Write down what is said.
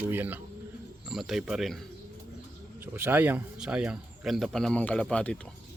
Tuluyan na. Namatay pa rin. So sayang, sayang. Ganda pa naman kalapati to.